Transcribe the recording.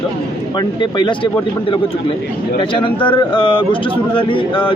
पण ते पहिल्या स्टेपवरती पण ते लोक चुकले. त्याच्यानंतर गोष्ट सुरू झाली.